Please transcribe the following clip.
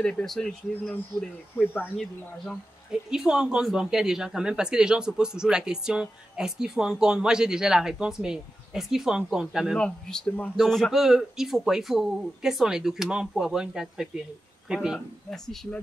Les personnes utilisent même pour épargner de l'argent. Et il faut un compte bancaire déjà quand même, parce que les gens se posent toujours la question, est-ce qu'il faut un compte? Moi, j'ai déjà la réponse, mais est-ce qu'il faut un compte quand même? Non, justement. Donc, il faut quoi? Quels sont les documents pour avoir une carte prépayée? Voilà. Merci, Chimène.